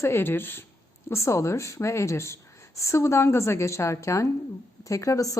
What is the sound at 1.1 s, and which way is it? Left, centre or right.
Speech, left.